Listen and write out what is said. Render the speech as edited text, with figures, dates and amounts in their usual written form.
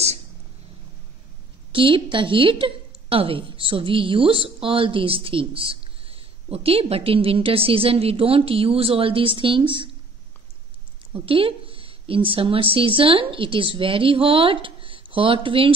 Keep the heat away. So we use all these things. Okay, but in winter season we don't use all these things. Okay, in summer season it is very hot, hot winds.